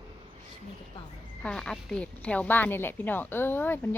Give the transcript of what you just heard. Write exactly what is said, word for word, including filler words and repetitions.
ในกระเป๋า พาอัปเดตแถวบ้านนี่แหละพี่น้องเอ้ยบรรย